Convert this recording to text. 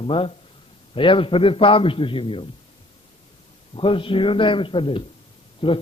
היה מתפלל פעם ב-30 יום. בכל 30 יום היה מתפלל.